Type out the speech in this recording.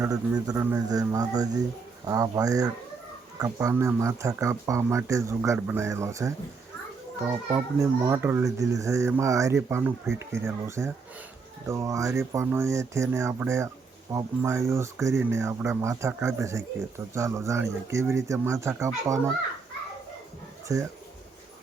ખેડૂત મિત્રોને જય માતાજી. આ ભાઈએ કપાને માથા કાપવા માટે જુગાડ બનાવેલો છે. તો પંપની મોટર લીધેલી છે, એમાં આરીપાનું ફિટ કરેલું છે. તો આરીપાનો એથીને આપણે પંપમાં યુઝ કરીને આપણે માથા કાપી શકીએ. તો ચાલો જાણીએ કેવી રીતે માથા કાપવાના છે.